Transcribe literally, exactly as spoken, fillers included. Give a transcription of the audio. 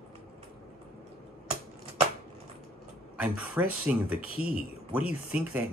I'm pressing the key. What do you think that